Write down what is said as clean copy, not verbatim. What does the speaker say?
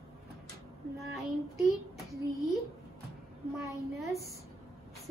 93 minus.